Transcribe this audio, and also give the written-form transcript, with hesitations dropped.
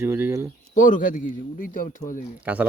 পরে গেল। পর খাতে কি উঠেই তো আবার থোয়া যাবে। কাঁচা।